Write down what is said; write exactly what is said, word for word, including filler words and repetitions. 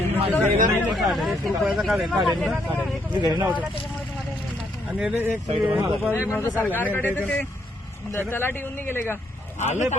एक रुपयाचा काढेल. काढेल ना? मी घरी नव्हतो. आणि याले एक रुपया विमाचं काढला नाही. सरकारकडे तर ते तलाठी येऊन नाही गेले का? आले.